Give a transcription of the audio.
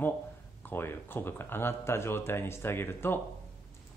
もこういう口角が上がった状態にしてあげると。